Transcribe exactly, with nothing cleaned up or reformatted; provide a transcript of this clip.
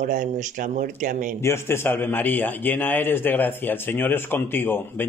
Hora de nuestra muerte. Amén. Dios te salve María, llena eres de gracia, el Señor es contigo.